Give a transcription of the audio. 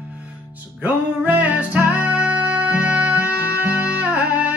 So go rest high.